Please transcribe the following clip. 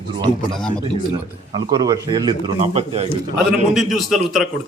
4.5 ವರ್ಷ ಎಲ್ಲಿದ್ರು, ನಾಪತ್ತೆ ಆಗಿದ್ರು? ಅದನ್ನು ಮುಂದಿನ ದಿವಸದಲ್ಲಿ ಉತ್ತರ ಕೊಡ್ತೀನಿ.